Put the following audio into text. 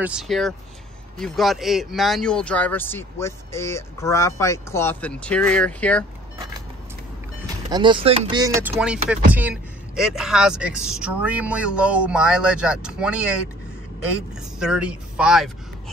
Here, you've got a manual driver's seat with a graphite cloth interior here. And this thing being a 2015, it has extremely low mileage at 28,835.